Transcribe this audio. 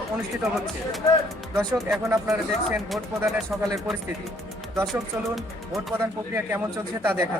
অনুষ্ঠিত হচ্ছে। দর্শক, এখন আপনারা দেখছেন ভোট প্রদানের সকালের পরিস্থিতি। দর্শক, চলুন ভোট প্রদান প্রক্রিয়া কেমন চলছে তা দেখা।